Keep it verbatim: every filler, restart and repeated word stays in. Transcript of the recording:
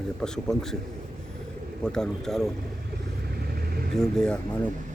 પશુ પંક્ષી પોતાનો ચારો જીવદયા માનવ.